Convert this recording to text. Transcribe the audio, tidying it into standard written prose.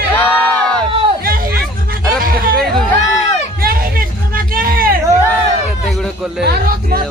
ଆରେ ପକେଇ ଦଉଛନ୍ତି। ଏତେ ଗୁଡ଼େ କଲେ।